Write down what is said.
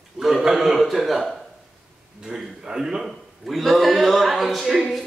Look, check it out. How you know? We love on the streets.